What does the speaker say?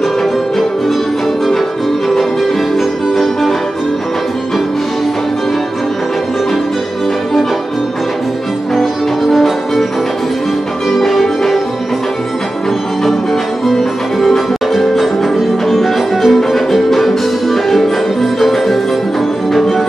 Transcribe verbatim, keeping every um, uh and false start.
(no speech)